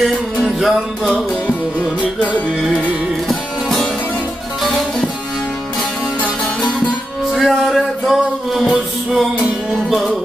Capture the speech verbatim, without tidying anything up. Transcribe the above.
Candan ileri. Ziyaret olmuşsun kurban.